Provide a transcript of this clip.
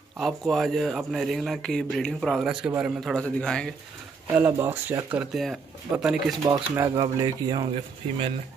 आपको आज अपने रिंगनेक की ब्रीडिंग प्रोग्रेस के बारे में थोड़ा सा दिखाएंगे। पहला बॉक्स चेक करते हैं, पता नहीं किस बॉक्स में एग आप ले किए होंगे फीमेल ने।